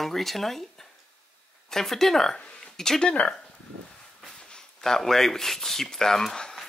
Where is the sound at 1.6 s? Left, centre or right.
Centre.